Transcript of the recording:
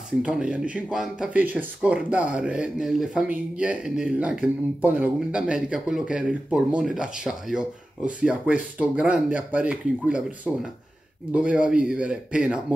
Intorno agli anni 50 fece scordare nelle famiglie e anche un po' nella comunità medica quello che era il polmone d'acciaio, ossia questo grande apparecchio in cui la persona doveva vivere pena.